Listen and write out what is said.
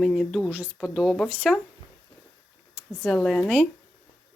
Мені дуже сподобався. Зелений.